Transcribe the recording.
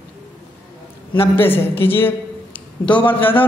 90 से कीजिए, दो बार ज़्यादा।